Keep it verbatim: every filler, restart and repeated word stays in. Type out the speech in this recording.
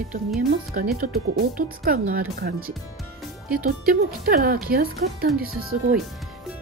えっと、見えますかね、ちょっとこう凹凸感がある感じで、とっても着たら着やすかったんです。すごい。